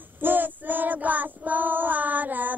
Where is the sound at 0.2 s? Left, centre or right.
Right.